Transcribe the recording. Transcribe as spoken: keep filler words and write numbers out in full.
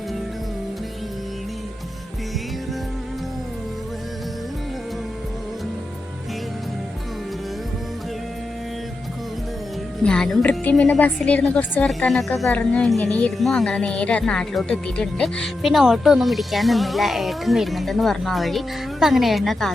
ഞാനും വൃത്തിയും പിന്നെ ബസ്സിലിരുന്ന് കുറച്ച് വർത്താനമൊക്കെ പറഞ്ഞു ഇങ്ങനെ ഇരുന്നു. അങ്ങനെ നേരെ നാട്ടിലോട്ട് എത്തിയിട്ടുണ്ട്. പിന്നെ ഓട്ടോ ഒന്നും പിടിക്കാൻ നിന്നില്ല, ഏട്ടൻ വരുന്നുണ്ടെന്ന് പറഞ്ഞു ആ വഴി. അപ്പം അങ്ങനെ ഏട്ടനെ കാ.